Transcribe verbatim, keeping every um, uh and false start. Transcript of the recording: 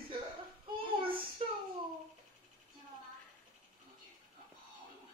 好好笑哦。记住了吗？好的。